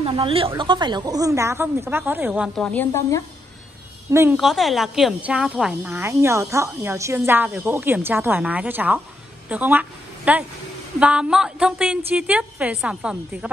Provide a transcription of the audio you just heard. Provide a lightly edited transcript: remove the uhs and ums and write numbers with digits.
Nó liệu nó có phải là gỗ hương đá không thì các bác có thể hoàn toàn yên tâm nhé. Mình có thể là kiểm tra thoải mái, nhờ thợ, nhờ chuyên gia về gỗ kiểm tra thoải mái cho cháu, được không ạ? Đây, và mọi thông tin chi tiết về sản phẩm thì các bác.